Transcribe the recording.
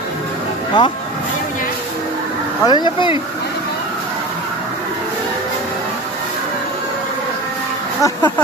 Ha? Ayaw niya? Ayaw niya pa eh.